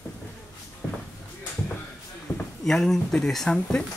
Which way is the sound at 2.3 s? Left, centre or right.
Left.